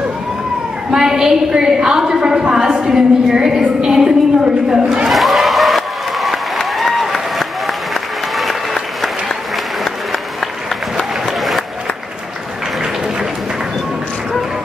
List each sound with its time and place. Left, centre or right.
0.9 s a woman's voice: centre
5.1 s applause: centre
11.0 s applause: centre